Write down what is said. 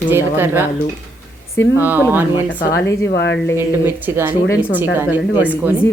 జీలకర్ర, simple onions, college వాళ్ళే ఎండుమిర్చి కానీ మిర్చి స్టూడెంట్స్ ఉంటారు కానీ కదండి, వాళ్ళు వేసుకొని. ఈజీ.